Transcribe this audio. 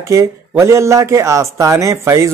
के वली अल्लाह के आस्ताने फैज़।